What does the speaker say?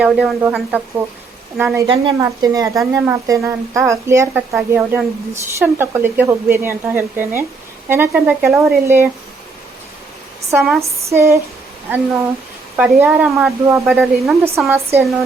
ಯಾವುದೇ ಒಂದು ಹಂತಕ್ಕೂ ನಾನು ಇದನ್ನೇ ಮಾಡ್ತೇನೆ, ಅದನ್ನೇ ಮಾಡ್ತೇನೆ ಅಂತ ಕ್ಲಿಯರ್ ಕಟ್ಟಾಗಿ ಯಾವುದೇ ಒಂದು ಡಿಸಿಷನ್ ತಗೊಳ್ಳಿಕ್ಕೆ ಹೋಗಬೇಡಿ ಅಂತ ಹೇಳ್ತೇನೆ. ಏನಕ್ಕಂದರೆ ಕೆಲವರಿಲ್ಲಿ ಸಮಸ್ಯೆಯನ್ನು ಪರಿಹಾರ ಮಾಡುವ ಬದಲು ಇನ್ನೊಂದು ಸಮಸ್ಯೆಯನ್ನು.